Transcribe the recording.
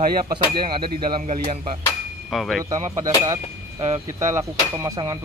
Bahaya apa saja yang ada di dalam galian, Pak. Oh, baik. Terutama pada saat kita lakukan pemasangan.